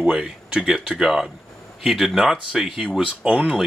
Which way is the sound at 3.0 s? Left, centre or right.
Centre.